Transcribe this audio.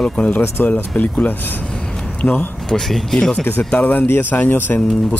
Con el resto de las películas, ¿no? Pues sí. Y los que se tardan 10 años en buscar.